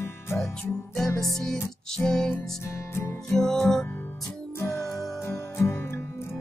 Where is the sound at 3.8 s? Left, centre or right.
Left.